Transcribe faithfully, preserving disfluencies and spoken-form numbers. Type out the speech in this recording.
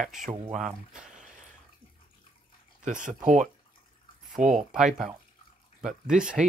Actual um, the support for PayPal. But this here.